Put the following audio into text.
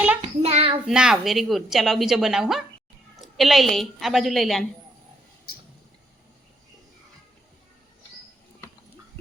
નાવ. નાવ, very good. ચાલો, બીજો બનાવું. હા, એ લઈ લે, આ બાજુ લઈ લે આને.